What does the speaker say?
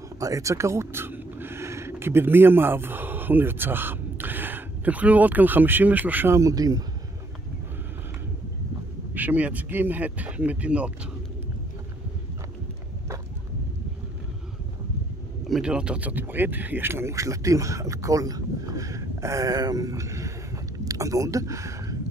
העץ הכרות, כי בדמי ימיו הוא נרצח. אתם יכולים לראות כאן 53 עמודים שמייצגים את מדינות ארצות הברית. יש לנו שלטים על כל עמוד.